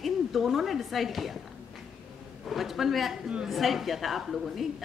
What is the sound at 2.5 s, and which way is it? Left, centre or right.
A man's voice, centre.